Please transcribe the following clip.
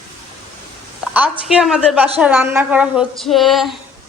আজকে আমাদের বাসায় রান্না করা হচ্ছে।